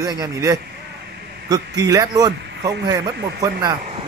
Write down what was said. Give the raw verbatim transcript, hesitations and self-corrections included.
Anh em nhìn đi, cực kỳ nét luôn, không hề mất một phân nào.